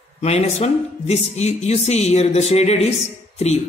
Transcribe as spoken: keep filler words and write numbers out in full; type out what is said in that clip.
Minus one. This you, you see here the shaded is three.